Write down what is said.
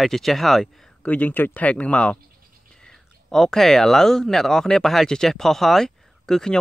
ជាចេះហើយគឺយើងចុច tag នឹងមក។ OK ឥឡូវអ្នកទាំងអស់គ្នាប្រហែលជាចេះផុសហើយគឺខ្ញុំ។